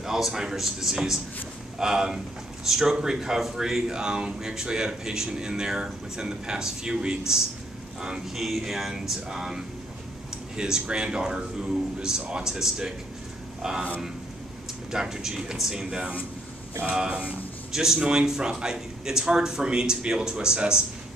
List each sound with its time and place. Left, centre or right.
0.0 s speech: centre
8.4 s speech: centre
14.9 s speech: centre